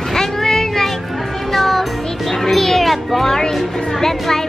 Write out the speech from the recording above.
And we're like, sitting here boring. That's why.